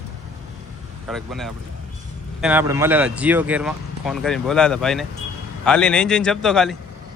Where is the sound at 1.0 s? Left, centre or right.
Centre.